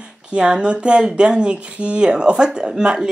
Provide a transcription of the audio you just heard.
qui est un hôtel dernier cri. En fait,